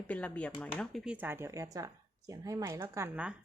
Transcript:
เป็นระเบียบหน่อยเนาะพี่ๆจ๋าเดี๋ยวแอดจะเขียนให้ใหม่แล้วกันนะ